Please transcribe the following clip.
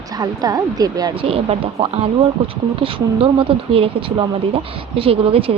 ঝালটা দেবে আর কি। এবার দেখো আলু আর কচুগুলোকে সুন্দর মতো ধুয়ে রেখেছিলো আমার দিদা, তো সেগুলোকে ছেড়ে।